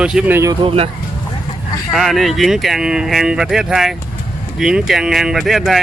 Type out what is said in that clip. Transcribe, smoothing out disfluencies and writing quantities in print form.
ดูคลิปใน YouTube นะ นี่หญิงแกร่งแห่งประเทศไทย หญิงแกร่งแห่งประเทศไทย